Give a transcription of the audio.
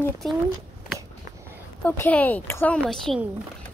You think? Okay, claw machine.